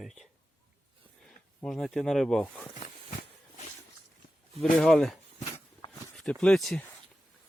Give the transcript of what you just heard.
Можна йти на рибалку. Зберігали в теплиці.